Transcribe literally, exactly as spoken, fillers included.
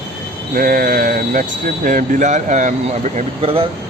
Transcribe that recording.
Next Bilal, big brother.